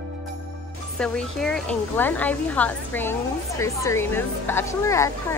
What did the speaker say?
So we're here in Glen Ivy Hot Springs for Serena's bachelorette party.